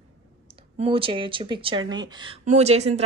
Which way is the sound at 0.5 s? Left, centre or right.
Right.